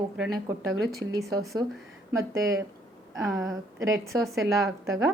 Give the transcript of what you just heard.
ಒಗ್ಗರಣೆ ಕೊಟ್ಟಾಗಲೂ chilli sauce ಮತ್ತು red sauce ಎಲ್ಲ ಹಾಕಿದಾಗ.